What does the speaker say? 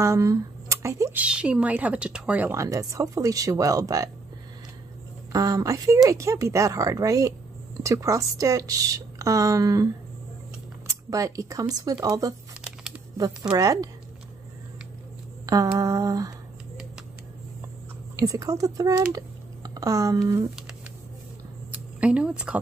I think she might have a tutorial on this. Hopefully she will, but I figure it can't be that hard, right? To cross stitch. But it comes with all the thread. Is it called a thread? I know it's called